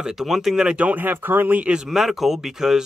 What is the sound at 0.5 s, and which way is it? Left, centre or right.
Speech, centre.